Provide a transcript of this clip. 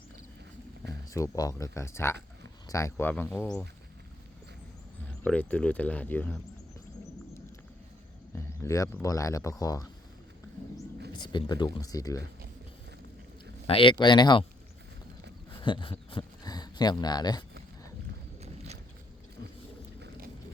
สูบออกแล้วก็สะซ้ายขวาบางโอ้ ก็ได้ตุลุตลาดอยู่ครับ เหลือบ่หลายแล้วปลาคอ สิเป็นปลาดุกสิเหลือ เอกว่าจังได๋เฮา เงียบหนาเลย